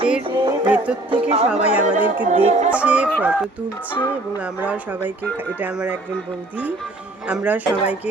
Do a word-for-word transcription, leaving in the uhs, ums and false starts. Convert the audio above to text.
ভেতর থেকে সবাই আমাদেরকে দেখছে, ফটো তুলছে এবং আমরাও সবাইকে, এটা আমার একজন বৌদি, আমরাও সবাইকে।